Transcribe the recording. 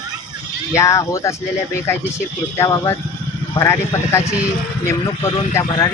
या होत असलेल्या बेकायदेशीर कृत्याबाबत भरारी पथकाची नेमणूक करून त्या भरारी.